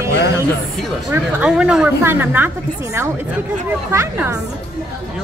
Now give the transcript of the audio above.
We're platinum, not the casino. It's because we're platinum.